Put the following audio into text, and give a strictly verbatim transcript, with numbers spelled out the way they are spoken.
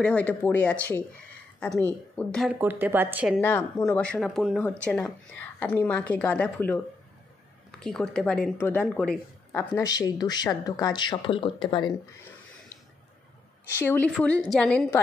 হয়তো পড়ে আছে, আপনি উদ্ধার করতে পারছেন না, মনোবাসনা পূর্ণ হচ্ছে না, আপনি মাকে গাঁদা ফুলও কী করতে পারেন, প্রদান করে আপনার সেই দুঃসাধ্য কাজ সফল করতে পারেন। শিউলি ফুল জানেন।